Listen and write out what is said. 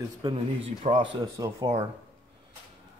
It's been an easy process so far.